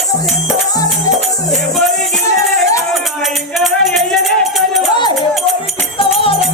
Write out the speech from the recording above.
ఎవరికి.